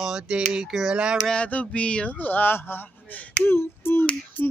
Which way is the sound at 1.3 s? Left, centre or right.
Left.